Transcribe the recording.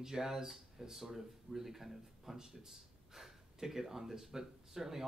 Jazz has sort of really kind of punched its ticket on this, but certainly.